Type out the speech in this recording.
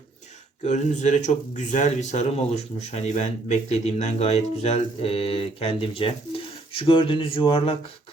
Gördüğünüz üzere çok güzel bir sarım oluşmuş. Hani ben beklediğimden gayet güzel kendimce. Şu gördüğünüz yuvarlak.